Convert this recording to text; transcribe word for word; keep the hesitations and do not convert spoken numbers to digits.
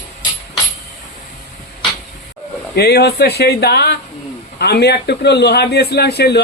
এই হচ্ছে সেই দা। আমি এক টুকরো লোহা দিয়েছিলাম, সেই।